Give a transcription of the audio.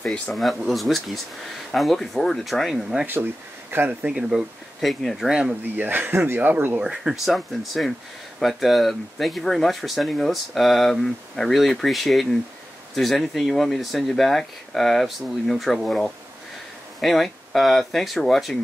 Based on those whiskeys. I'm looking forward to trying them. I'm actually kind of thinking about taking a dram of the the Aberlour or something soon. But thank you very much for sending those. I really appreciate, and if there's anything you want me to send you back, absolutely no trouble at all. Anyway, thanks for watching.